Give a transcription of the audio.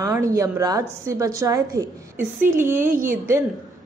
यमराज से बचाए थे, इसीलिए ये दिन।